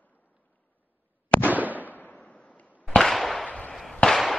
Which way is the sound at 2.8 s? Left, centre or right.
Centre.